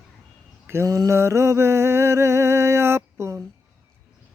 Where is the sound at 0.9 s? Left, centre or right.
Right.